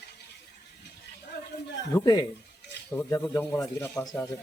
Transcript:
ঢুকে তো যত জঙ্গল আছে কিনা পাশে আছে।